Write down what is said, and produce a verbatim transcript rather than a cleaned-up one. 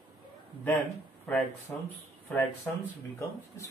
Then fractions, fractions become.